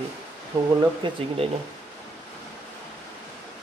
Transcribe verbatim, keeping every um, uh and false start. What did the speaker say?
Không có lớp kết dính ở đây nhé.